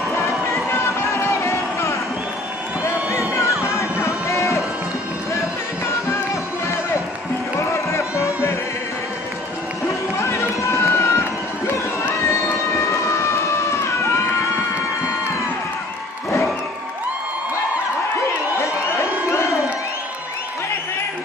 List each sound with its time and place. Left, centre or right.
0.1 s music: left
2.8 s a sound: left
3.6 s music: left
7.7 s music: left
9.8 s run: left
18.6 s crowd: left